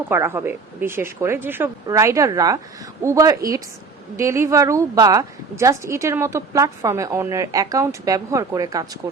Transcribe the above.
করা হবে, বিশেষ করে যেসব রাইডাররা উবার it's, Deliveroo বা জাস্ট ইটের মতো প্ল্যাটফর্মে অন্যের অ্যাকাউন্ট ব্যবহার করে কাজ।